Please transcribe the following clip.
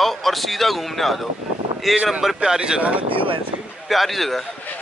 और सीधा घूमने आ जाओ, एक नंबर प्यारी जगह है, प्यारी जगह है।